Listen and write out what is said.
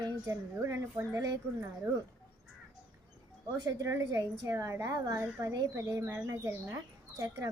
లేని జనులు నన్ను పొందలేకున్నారు. ఓ శత్రువులను జయించేవాడా, వారు పదే పదే మరణ జనన చక్రం.